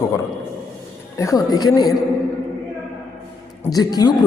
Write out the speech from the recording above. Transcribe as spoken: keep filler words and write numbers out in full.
করো। এখন এখানে যে কিউব।